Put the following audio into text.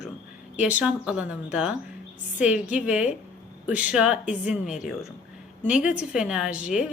Yaşam alanımda sevgi ve ışığa izin veriyorum. Negatif enerjiye.